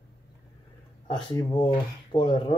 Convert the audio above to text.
Así por error.